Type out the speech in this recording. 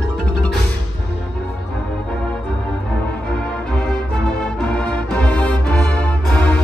(no speech)